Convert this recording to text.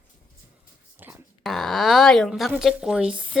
자, 영상 찍고 있.